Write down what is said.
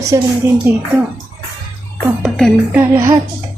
Grocery din dito. Pampaganda lahat.